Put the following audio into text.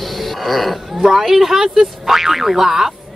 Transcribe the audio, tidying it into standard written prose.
Ryan has this fucking laugh.